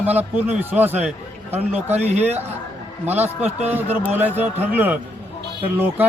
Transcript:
मला पूर्ण विश्वास आहे, कारण लोकांनी हे मला स्पष्ट जर बोलायचं ठरलं तर लोकांनी.